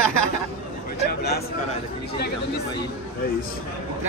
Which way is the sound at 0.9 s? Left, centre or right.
Left.